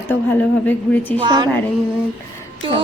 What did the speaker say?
এত ভালোভাবে ঘুরেছি, সব অ্যারেঞ্জমেন্ট।